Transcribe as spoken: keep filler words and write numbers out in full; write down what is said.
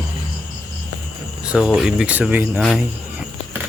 So, ibig sabihin ay.